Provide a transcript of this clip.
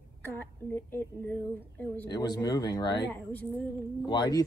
It moved. It was moving, right? Yeah, it was moving. Why do you